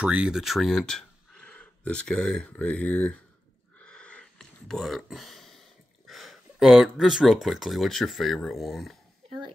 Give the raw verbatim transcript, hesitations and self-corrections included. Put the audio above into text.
Tree, the treant. This guy right here. But, uh, just real quickly, what's your favorite one? I like.